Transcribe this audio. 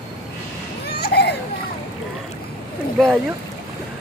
Ang gayo.